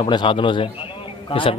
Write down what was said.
अपने साधनों से।